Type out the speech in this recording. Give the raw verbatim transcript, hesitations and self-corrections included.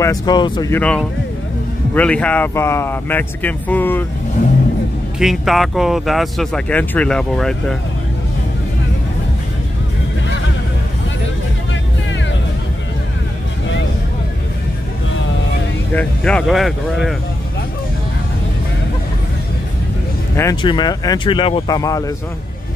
West Coast, or you don't really have uh, Mexican food, King Taco, that's just like entry level right there. Okay, yeah, go ahead, go right ahead. Entry, entry level tamales, huh?